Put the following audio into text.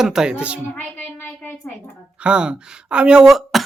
जनता आहे तशी. स्वामीनी हाय काय नाही कायच आहे घरात. हा, आम्ही.